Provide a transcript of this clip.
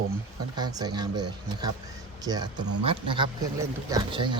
ผมค่อนข้างสวยงามเลยนะครับ เกียร์อัตโนมัตินะครับ เครื่องเล่นทุกอย่างใช้งาน